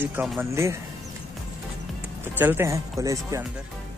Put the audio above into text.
का मंदिर। तो चलते हैं कॉलेज के अंदर।